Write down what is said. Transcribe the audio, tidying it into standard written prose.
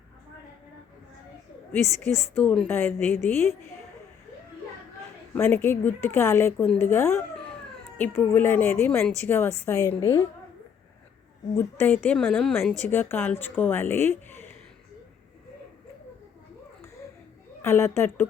విసిగిస్తూ ఉంటాయి. ఇది మనకి గుత్తి కాలే కొందుగా ఈ పువ్వులు అనేది మంచిగా వస్తాయండి. గుత్తి అయితే మనం మంచిగా కాల్చుకోవాలి. అలా తట్టు.